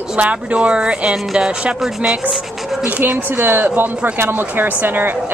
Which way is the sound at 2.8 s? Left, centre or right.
Right.